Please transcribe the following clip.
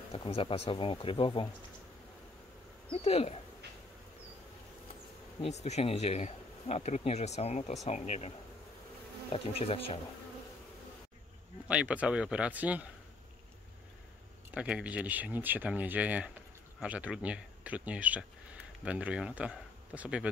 Taką zapasową, okrywową. I tyle. Nic tu się nie dzieje. A trutnie, że są, no to są, nie wiem. Tak im się zachciało. No i po całej operacji, tak jak widzieliście, nic się tam nie dzieje. A że trudnie jeszcze wędrują, no to sobie